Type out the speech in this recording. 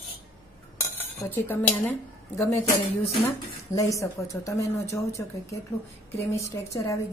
પછી તમે આને ગમે ત્યારે યુઝમાં લઈ શકો છો. તમે એનો જોવો છો કે કેટલું ક્રીમી સ્ટ્રક્ચર આવી.